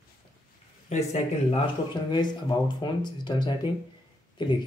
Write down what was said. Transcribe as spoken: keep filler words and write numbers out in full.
Guys, second last option guys, about phone system setting, click.